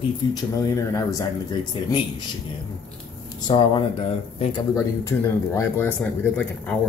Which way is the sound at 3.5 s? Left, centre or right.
Centre.